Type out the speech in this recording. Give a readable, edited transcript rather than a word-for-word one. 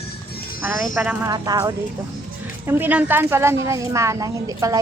Marami palang mga tao dito. Yung pinuntahan pala nila ni Manang, hindi pala.